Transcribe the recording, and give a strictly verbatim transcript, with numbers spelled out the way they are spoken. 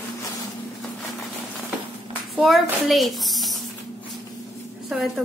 Four plates. So, ito.